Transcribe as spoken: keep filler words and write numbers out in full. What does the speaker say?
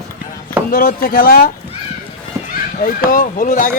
সুন্দর হচ্ছে খেলা। এই তো হলুদ আগে।